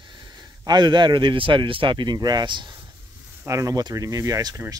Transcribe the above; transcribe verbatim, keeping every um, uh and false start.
Either that or they decided to stop eating grass. I don't know what they're eating, maybe ice cream or something.